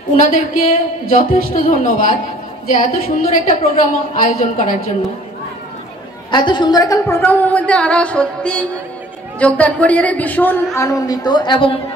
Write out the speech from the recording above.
উনাদেরকে যথেষ্ট ধন্যবাদ যে এত সুন্দর একটা প্রোগ্রাম আয়োজন করার জন্য। এত সুন্দর একটা প্রোগ্রামের মধ্যে আঁরা সত্যি যোগদান গরিয়েরে ভীষণ আনন্দিত এবং